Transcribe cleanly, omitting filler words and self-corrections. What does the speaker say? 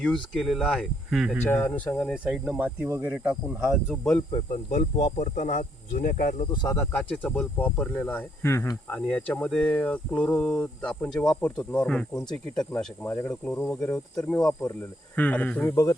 Use केलेला आहे. त्याच्या अनुषंगाने साईडनं माती वगैरे टाकून हा जो बल्ब आहे, पण बल्ब वापरताना हा जुन्या काळातला तो साधा काचेचा बल्ब वापरलेला आहे. आणि याच्यामध्ये क्लोरो आपण जे वापरतो नॉर्मल कोणते कीटकनाशक, माझ्याकडे क्लोरो वगैरे होतं तर मी वापरलेलं आहे. आणि तुम्ही बघत.